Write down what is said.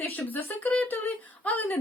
Щоб засекретили, але не.